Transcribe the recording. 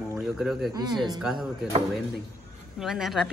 Yo creo que aquí se descansa porque lo venden. Lo venden rápido.